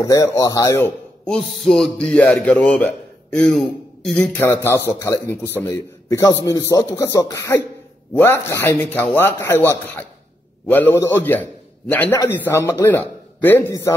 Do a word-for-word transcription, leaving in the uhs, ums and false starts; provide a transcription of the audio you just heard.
Reer Ohio, u soo diyaargarooba inuu idinkana taasoo kale idinku sameeyo, because Minnesota ka soo qaxay, waa qaxay ninkan, waa qaxay, waa qaxay, waa la wada ogyahay. Nacnacdiisa ha maqlina, beentiisa.